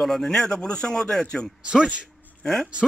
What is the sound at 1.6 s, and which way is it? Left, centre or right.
Speech, right.